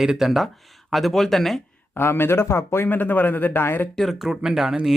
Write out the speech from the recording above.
വിലയിരുത്തേണ്ട. അതുപോലെ തന്നെ method of appointment എന്ന് പറയുന്നത് ഡയറക്റ്റ് റിക്രൂട്ട്മെന്റ് ആണ്.